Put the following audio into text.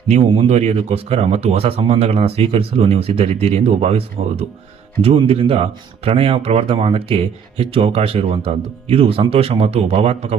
ನೀವು ಮುಂದುವರಿಯೋದಕ್ಕೋಸ್ಕರ ಮತ್ತು ಹೊಸ ಸಂಬಂಧಗಳನ್ನು ಸ್ವೀಕರಿಸಲು ನೀವು ಸಿದ್ಧರಿದ್ದೀರಿ ಎಂದು ಭಾವಿಸಬಹುದು. ಜೂನ್ರಿಂದ ಪ್ರಣಯ ಪ್ರವರ್ಧಮಾನಕ್ಕೆ ಹೆಚ್ಚು ಅವಕಾಶ ಇರುವಂತಹದ್ದು. ಇದು ಸಂತೋಷ ಮತ್ತು ಭಾವಾತ್ಮಕ.